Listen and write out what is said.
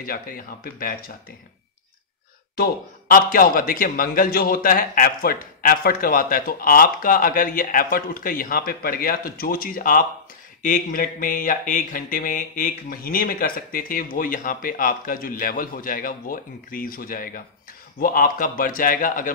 जाकर यहाँ पे बैठ जाते हैं। तो अब क्या होगा, देखिए मंगल जो होता है एफर्ट करवाता है। तो आपका अगर ये एफर्ट उठकर यहाँ पे पड़ गया तो जो चीज आप एक मिनट में या एक घंटे में, एक महीने में कर सकते थे, वो यहाँ पे आपका जो लेवल हो जाएगा वो इंक्रीज हो जाएगा, वो आपका बढ़ जाएगा। अगर